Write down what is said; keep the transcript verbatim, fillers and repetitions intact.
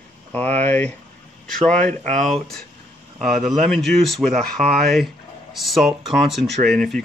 I tried out uh, the lemon juice with a high salt concentrate, and if you